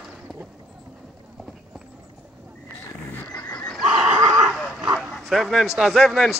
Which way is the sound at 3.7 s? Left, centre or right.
Centre.